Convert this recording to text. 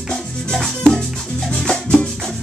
(no speech)